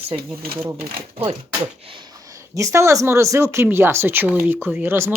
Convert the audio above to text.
Сьогодні буду робити. Ой, ой. Дістала з морозилки м'ясо чоловікові.